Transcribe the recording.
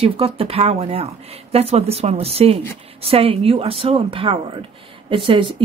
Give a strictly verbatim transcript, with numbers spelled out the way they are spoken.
You've got the power now. That's what this one was saying, saying you are so empowered. It says